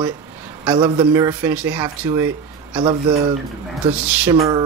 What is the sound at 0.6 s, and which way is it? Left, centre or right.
Speech, centre.